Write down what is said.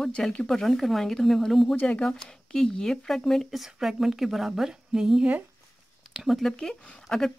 Jail के ऊपर run करवाएंगे तो हमें मालूम हो जाएगा कि ये फ्रैगमेंट इस फ्रैगमेंट के बराबर नहीं है। मतलब कि अगर